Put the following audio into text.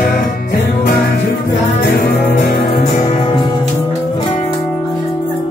태워줄까요?